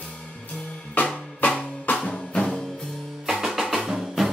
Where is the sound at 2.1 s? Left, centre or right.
Left.